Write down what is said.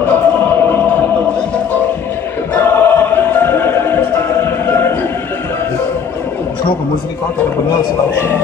Išmokau muzikai grot, tokia banana.